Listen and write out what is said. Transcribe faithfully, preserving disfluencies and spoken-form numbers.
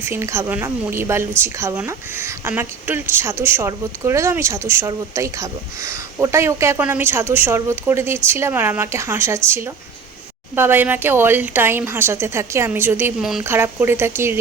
Tiffin খাবো না, মুড়ি বা লুচি খাবো না, আমাকে একটু ছাতুর শরবত করে দাও, আমি ছাতুর শরবতটাই খাবো। ওটাই ওকে এখন আমি ছাতুর শরবত করে দিচ্ছিলাম আর আমাকে হাসাচ্ছিল। বাবাই আমাকে অল টাইম হাসাতে থাকে। আমি যদি মন খারাপ করে থাকি।